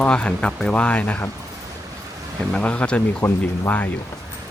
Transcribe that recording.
ก็หันกลับไปไหว้นะครับ เห็นไหมก็จะมีคนยืนไหว้อยู่